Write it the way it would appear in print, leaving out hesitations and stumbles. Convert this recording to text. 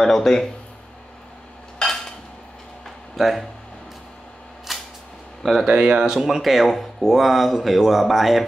Đầu tiên đây là cây súng bắn keo của thương hiệu 3M.